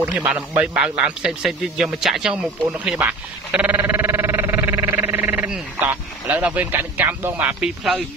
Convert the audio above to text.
នគ្នាបាទដើម្បីបើកឡានផ្សេងផ្សេងទៀតយកមកចាក់ចឹងបងប្អូនគ្នាបាទតោះឥឡូវដល់វេនកនិកម្មដងបាទពីផ្លូវ។